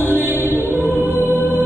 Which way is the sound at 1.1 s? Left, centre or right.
Right.